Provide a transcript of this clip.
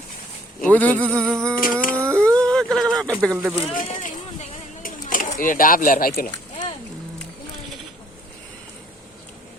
ওই। এটা ডাবলার খাইতো না।